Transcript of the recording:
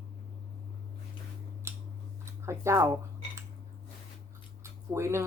ข้าวเจ้า ปุ๋ยหนึ่ง